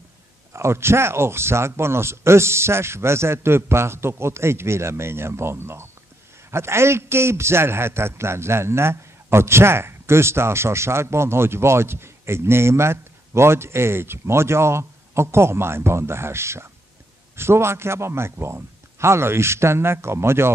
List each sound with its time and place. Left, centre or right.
0.5 s a man's voice: right